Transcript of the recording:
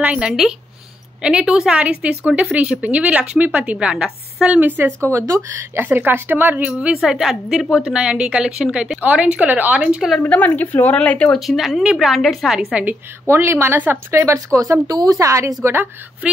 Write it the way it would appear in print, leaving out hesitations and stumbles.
Line అండి. Any 2 saris తీసుకుంటే free shipping. ఇవి లక్ష్మీపతి బ్రాండ్, అస్సలు మిస్ చేసుకోవద్దు. అసలు కస్టమర్ రివ్యూస్ అయితే అద్దరిపోతున్నాయండి ఈ కలెక్షన్కి అయితే. ఆరెంజ్ కలర్ మీద మనకి ఫ్లోరల్ అయితే వచ్చింది. అన్ని బ్రాండెడ్ శారీస్ అండి. ఓన్లీ మన సబ్స్క్రైబర్స్ కోసం 2 శారీస్ కూడా ఫ్రీ.